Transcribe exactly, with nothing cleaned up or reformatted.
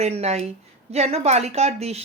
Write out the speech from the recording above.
নাই, যেন বালিকার।